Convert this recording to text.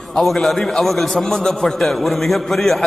அவர்கள் சம்பந்தப்பட்ட ஒரு மிகப்பெரிய.